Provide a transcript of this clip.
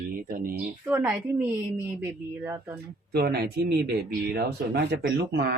ตัวนี้ ตัวไหนที่มี baby แล้วตัวนี้ ตัวไหนที่มี baby แล้วส่วนมากจะเป็นลูกไม้